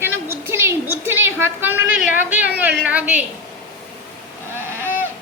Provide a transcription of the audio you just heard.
কেন বুদ্ধি নেই, বুদ্ধি নেই, হাত কামড়ালে লাগে, আমার লাগে।